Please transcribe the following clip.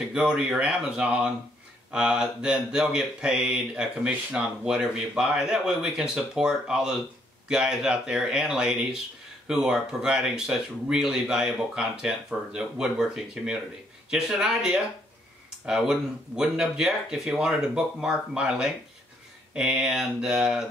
To go to your Amazon, then they'll get paid a commission on whatever you buy. That way we can support all the guys out there and ladies who are providing such really valuable content for the woodworking community. Just an idea. I wouldn't object if you wanted to bookmark my link. And